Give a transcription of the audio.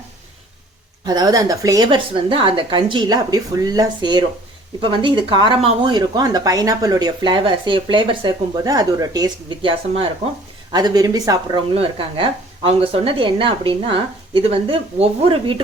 அதாவது அந்த ஃப்ளேவர்ஸ் வந்து அந்த கஞ்சியில் அப்படியே ஃபுல்லாக சேரும். இப்போ வந்து இது காரமாகவும் இருக்கும். அந்த பைனாப்பிளுடைய ஃப்ளேவர் சேர்க்கும்போது அது ஒரு டேஸ்ட் வித்தியாசமாக இருக்கும். அது விரும்பி சாப்பிட்றவங்களும் இருக்காங்க. அவங்க சொன்னது என்ன அப்படின்னா, இது வந்து ஒவ்வொரு வீட்டுக்கும்.